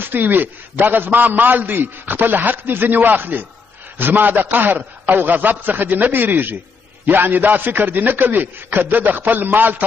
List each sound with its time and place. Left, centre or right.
0.0 s a man's voice: right